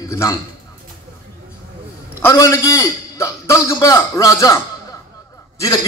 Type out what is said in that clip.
Gnang. Aro andake dal·dalgipa raja, jedake